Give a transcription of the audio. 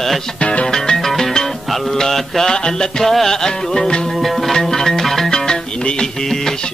Allah ka, Allah ka ado ini ihish.